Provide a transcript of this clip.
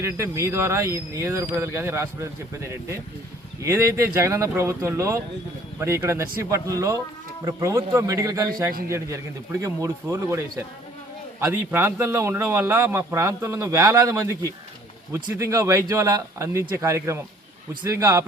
ఏంటంటే మీ ద్వారా ఈ నియోజకవర్గ ప్రజలు కానీ రాష్ట్ర ప్రజలు చెప్పేది ఏంటంటే, ఏదైతే జగనన్న ప్రభుత్వంలో మరి ఇక్కడ నర్సీపట్నంలో మరి ప్రభుత్వ medical college sanction చేయడం జరిగింది. ఇప్పటికే 3 ఫ్లోర్లు కూడా వేశారు. అది ఈ ప్రాంతంలో ఉండడం వల్ల మా ప్రాంతంలో ఉన్న వేలాది మందికి ఉచితంగా వైద్యం అందించే కార్యక్రమం, ఉచితంగా.